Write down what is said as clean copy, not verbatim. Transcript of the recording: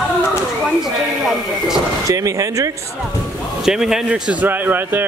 I don't know which one's Jimi Hendrix. Jimi Hendrix? Yeah. Jimi Hendrix is right there.